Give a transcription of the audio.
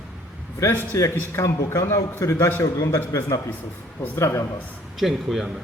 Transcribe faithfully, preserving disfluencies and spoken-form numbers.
Wreszcie jakiś Kambo kanał, który da się oglądać bez napisów. Pozdrawiam Was. Dziękujemy.